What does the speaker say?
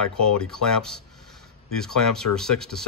High quality clamps. These clamps are 6 to